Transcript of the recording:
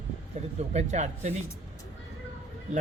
तरी लोकांच्या अडचणी.